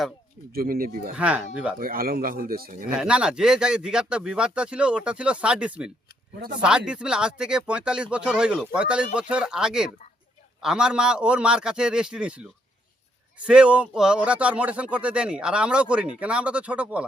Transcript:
জমি নিয়ে বিবাদ। হ্যাঁ, বিবাদ। ওই আলম রাহুলদের সঙ্গে? হ্যাঁ, না না, যে জায়গায় দিঘারটা বিবাদটা ছিল ওটা ছিল 60 ডিসমিল। 60 ডিসমিল আজ থেকে 45 বছর হয়ে গেল। 45 বছর আগের আমার মা ওর মার কাছে রেজিস্ট্রি নিয়েছিল। সে ওরা তো আর মোটেশন করতে দেয়নি, আর আমরাও করিনি, কেন আমরা তো ছোট পোলা।